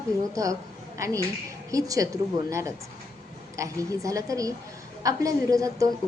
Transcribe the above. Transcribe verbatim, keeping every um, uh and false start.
विरोधक आणि हितशत्रू बोलणारच. काहीही झालं तरी आपल्या विरोधात तोंड.